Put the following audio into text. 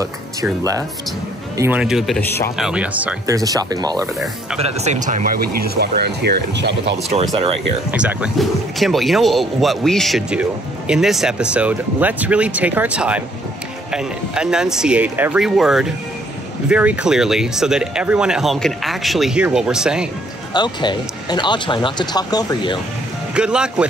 Look to your left, and you want to do a bit of shopping. Oh, yes, sorry. There's a shopping mall over there. But at the same time, why wouldn't you just walk around here and shop with all the stores that are right here? Exactly. Kimball, you know what we should do? In this episode, let's really take our time and enunciate every word very clearly so that everyone at home can actually hear what we're saying. Okay, and I'll try not to talk over you. Good luck with